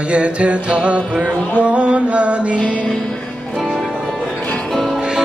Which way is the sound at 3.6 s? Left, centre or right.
Centre.